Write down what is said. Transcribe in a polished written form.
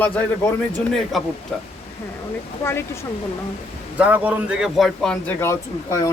যায় এটা গরমের জন্য এই কাপড়টা। হ্যাঁ, অনেক কোয়ালিটি সম্পন্ন হবে। যারা গরম দেখে ভয় পান যে গা চুলকায়।